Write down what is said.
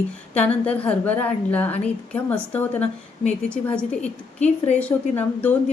त्यानंतर हरभरा आणला आणि इतक्या मस्त होत्या ना मेथीची भाजी, ती इतकी फ्रेश होती ना, 2.